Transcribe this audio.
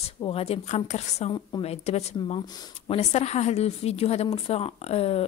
وغادي نبقى مكرفصه ومعذبه تما. وأنا الصراحة هذا الفيديو هذا مولفه.